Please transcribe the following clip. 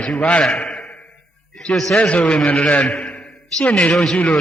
ရှုပါတဲ့။ဖြစ်ဆဲဆိုပေမဲ့လည်းဖြစ်နေတော့ရှုလို့။